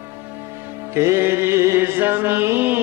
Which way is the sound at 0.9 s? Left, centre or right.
Right.